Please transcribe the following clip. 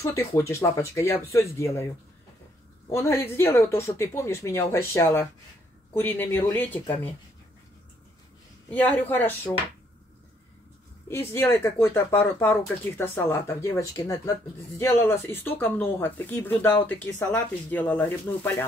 Что ты хочешь, лапочка, я все сделаю. Он говорит, сделаю то, что ты, помнишь, меня угощала куриными рулетиками. Я говорю, хорошо. И сделай какой-то пару каких-то салатов. Девочки, сделала и столько много. Такие блюда, вот такие салаты сделала, грибную поляну.